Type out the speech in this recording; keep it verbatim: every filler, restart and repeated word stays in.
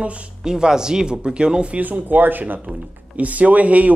Invasivo, porque eu não fiz um corte na túnica. E se eu errei o